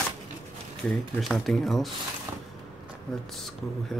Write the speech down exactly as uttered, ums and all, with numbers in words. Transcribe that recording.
Okay, there's nothing else. Let's go ahead.